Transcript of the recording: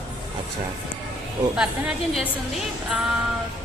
అచ్చా. భరతనాట్యం చేస్తుంది.